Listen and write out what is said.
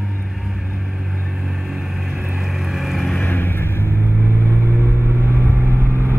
(no speech)